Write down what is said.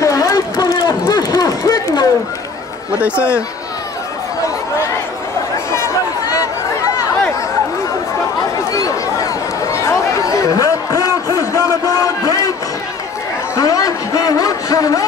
Wait for the official signal. What they saying? And that penalty is going to go against the H.D. Woodson.